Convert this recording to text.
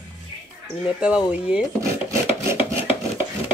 Nimepewa oye.